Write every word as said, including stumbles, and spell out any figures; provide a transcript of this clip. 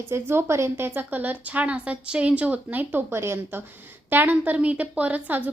जोपर्यंत याचा कलर छान असा चेंज होत नाही तोपर्यंत. त्यानंतर मी इथे परत साजूक.